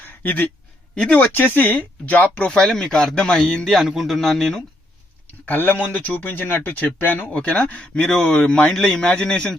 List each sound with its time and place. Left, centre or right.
0.2 s speech: left
0.9 s speech: centre
1.2 s speech: left
2.5 s speech: centre
3.8 s speech: centre
5.5 s speech: left
7.3 s speech: centre